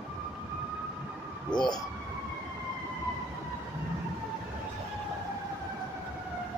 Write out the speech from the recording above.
Whoa.